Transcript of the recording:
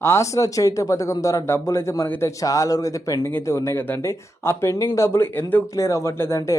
ఆసరా చేయూత పథకం ద్వారా డబ్బులు అయితే మనకైతే చాలా వరకు అయితే పెండింగ్ అయితే ఉన్నాయి కదండి. ఆ పెండింగ్ డబ్బులు ఎందుకు క్లియర్ అవ్వట్లేదంటే,